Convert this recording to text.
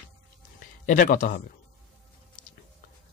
এটা কত হবে?